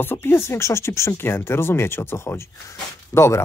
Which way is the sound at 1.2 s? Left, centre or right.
Left.